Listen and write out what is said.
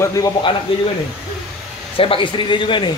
Buat beli popok anak dia juga nih. Saya pakai istri dia juga nih.